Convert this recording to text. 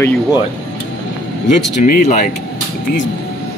You what? Looks to me like these